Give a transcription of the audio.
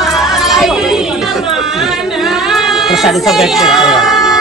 प्रसाद सब।